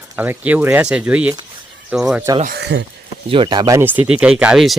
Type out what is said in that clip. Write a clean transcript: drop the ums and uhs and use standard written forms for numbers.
હવે કેવું રહેશે જોઈએ. તો ચલો, જો ઢાબાની સ્થિતિ કંઈક આવી છે.